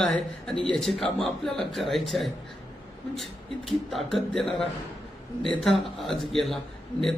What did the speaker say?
आहे आणि याचे कामं आपल्याला करायचे आहे. म्हणजे इतकी ताकद देणारा नेता आज गेला. नेता.